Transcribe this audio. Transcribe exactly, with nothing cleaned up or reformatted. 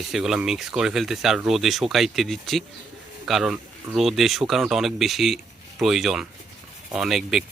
সেগুলো মিক্স করে ফেলতেছি আর রোদে শুকাইতে দিচ্ছি, কারণ রোদে শুকানোটা অনেক বেশি প্রয়োজন। অনেক।